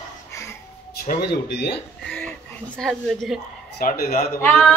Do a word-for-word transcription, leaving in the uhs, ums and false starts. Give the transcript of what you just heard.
छह बजे उठी थी? सात बजे। साढ़े सात बजे।